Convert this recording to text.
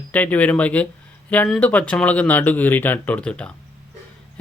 ആയിട്ട് വരുമ്പോഴേക്ക് 2 പച്ചമുളക് നടു കീറിയിട്ടാണ് ഇട്ട് കൊടുത്തിട്ടാ.